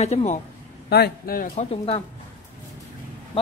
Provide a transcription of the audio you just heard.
2.1. Đây là khối trung tâm.